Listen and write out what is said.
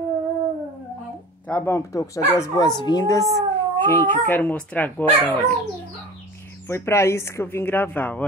Tá bom, Pitoco, já deu as boas-vindas. Gente, eu quero mostrar agora, olha. Foi pra isso que eu vim gravar, olha.